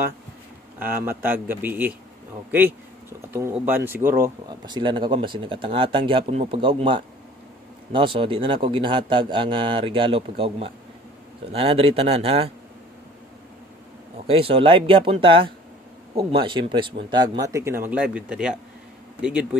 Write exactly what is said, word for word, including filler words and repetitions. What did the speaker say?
uh, matag gabi. Okay. So katong uban siguro pa sila nakakuan, basin nagatang-atang gihapon mo pagkaugma. No, so di na nako ginahatag ang uh, regalo pagkaugma. So nana diri tanan ha. Okay, so live gihapon ta. Ugma syempre buntag, matik na mag-live gyud ta diha. Di gyud.